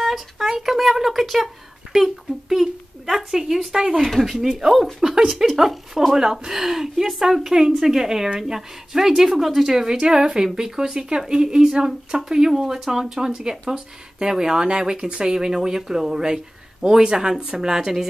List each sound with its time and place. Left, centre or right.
0.0 s speech: centre
5.5 s speech: centre
7.4 s speech: right
9.8 s speech: right
14.6 s speech: right
15.3 s speech: right